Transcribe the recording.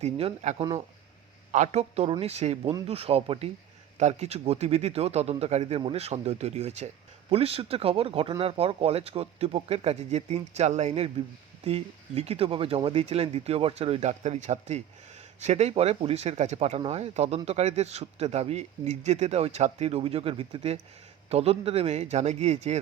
তিনজন। এখনও আটক তরুণী সেই বন্ধু সহপাঠী, তার কিছু গতিবিধিতেও তদন্তকারীদের মনে সন্দেহ তৈরি হয়েছে। পুলিশ সূত্রে খবর, ঘটনার পর কলেজ কর্তৃপক্ষের কাছে যে 3-4 লাইনের বিবৃতি লিখিতভাবে জমা দিয়েছিলেন দ্বিতীয় বর্ষের ওই ডাক্তারি ছাত্রী, সেটাই পরে পুলিশের কাছে পাঠানো হয়। তদন্তকারীদের সূত্রে দাবি, নির্যাতিতা ওই ছাত্রীর অভিযোগের ভিত্তিতে তদন্ত নেমে জানা গিয়েছে।